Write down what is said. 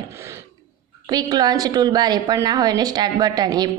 Quick launch toolbar એ પણ ના હોય અને સ્ટાર્ટ બટન એ.